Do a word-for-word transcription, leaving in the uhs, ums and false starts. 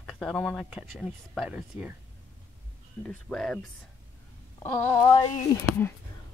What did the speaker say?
Because I don't want to catch any spiders here. There's webs. Oh.